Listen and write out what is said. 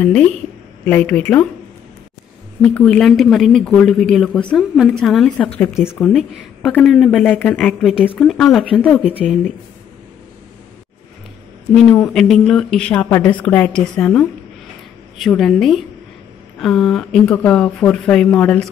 అండి లైట్ వెయిట్లో. మీకు ఇలాంటి మరిన్ని గోల్డ్ వీడియోల కోసం మన ఛానల్ని సబ్స్క్రైబ్ చేసుకోండి. పక్కన ఉన్న bell icon activate చేసుకుని ఆల్ ఆప్షన్తో ఓకే చేయండి. నేను ఎండింగ్లో ఈ షాప్ అడ్రస్ కూడా యాడ్ చేశాను, చూడండి. ఇంకొక 4-5 మోడల్స్.